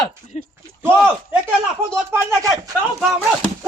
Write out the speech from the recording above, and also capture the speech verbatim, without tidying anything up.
તો એકે લાફો દોત પાડી નાખે તારો ભામડો.